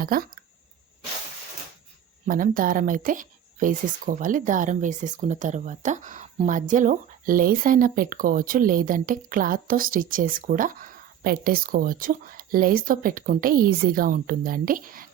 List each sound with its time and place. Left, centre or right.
0.0 s speech: right
2.2 s speech: right